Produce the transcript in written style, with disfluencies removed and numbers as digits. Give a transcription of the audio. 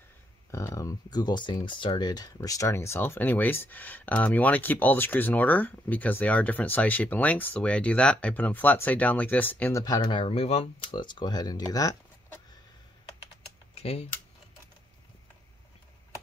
Google thing started restarting itself. Anyways, you want to keep all the screws in order because they are different size, shape, and lengths. The way I do that, I put them flat side down like this in the pattern I remove them. So let's go ahead and do that. Okay.